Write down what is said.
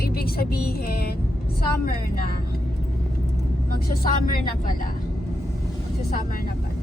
Ibig sabihin, summer na. Magsa-summer na pala. Magsa-summer na pala.